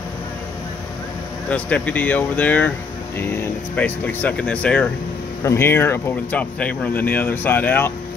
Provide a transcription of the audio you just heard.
Dust Deputy over there, and it's basically sucking this air from here up over the top of the table and then the other side out.